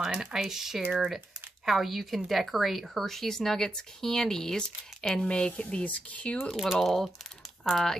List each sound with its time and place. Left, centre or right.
0.0 s a woman's voice: centre; by 6.3 s left
6.5 s a woman's voice: centre